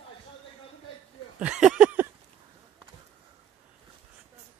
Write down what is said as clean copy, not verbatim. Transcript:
Aşağıda karı bekliyor.